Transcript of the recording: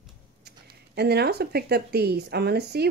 And then I also picked up these. I'm going to see